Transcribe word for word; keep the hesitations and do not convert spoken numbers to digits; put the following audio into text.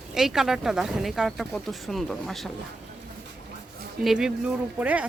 এই কালারটা দেখেন, এই কালারটা কত সুন্দর মাশাআল্লাহ, নেভি ব্লুর উপরে।